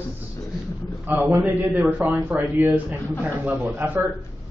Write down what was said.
When they did, they were trawling for ideas and comparing level of effort.